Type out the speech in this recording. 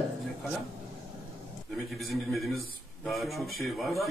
Kalem. Demek ki bizim bilmediğimiz daha çok şey var.